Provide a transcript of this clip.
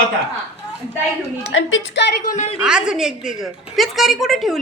आता. आणि पिचकारी कोणाला दिली? अजून एक दे ग. पिचकारी कुठे ठेवली?